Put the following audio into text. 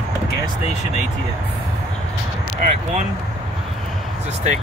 Gas station ATF. All right, one, just take